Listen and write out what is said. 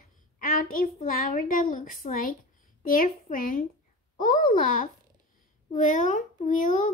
out a flower that looks like their friend Olaf. Will we will